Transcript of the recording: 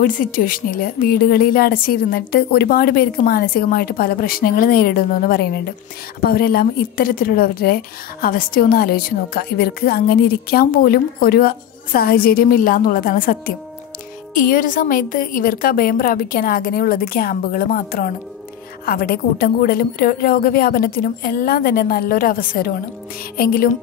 Covid സിറ്റുവേഷനിൽ വീടുകളിൽ അടച്ചിരുന്നിട്ട് ഒരുപാട് പേർക്ക് മാനസികമായിട്ട് പല പ്രശ്നങ്ങൾ നേരിടുന്നു എന്ന് പറയുന്നുണ്ട്. അപ്പോൾ അവരെല്ലാം ഇത്തരത്തിലുള്ളവരുടെ അവസ്ഥയൊന്ന് ആലോചിച്ച് നോക്കുക. ഇവർക്ക് അങ്ങനെ ഇരിക്കാൻ പോലും ഒരു സാഹചര്യമില്ല എന്നുള്ളതാണ് സത്യം. ഈ ഒരു സമയത്ത് ഇവർക്ക് അഭയം പ്രാപിക്കാൻ ആകെയുള്ളത് ക്യാമ്പുകൾ മാത്രമാണ്. അവിടെ കൂട്ടം കൂടലും രോഗവ്യാപനത്തിനും എല്ലാം തന്നെ നല്ലൊരു അവസരമാണ്. എങ്കിലും.